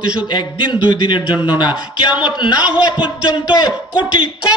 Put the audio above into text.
প্রতিশোধ একদিন দুই দিনের জন্য না, কিয়ামত না হওয়া পর্যন্ত কোটি।